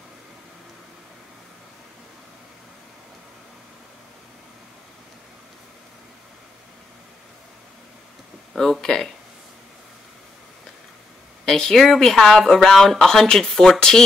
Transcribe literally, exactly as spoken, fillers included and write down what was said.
Okay. And here we have around a hundred fourteen.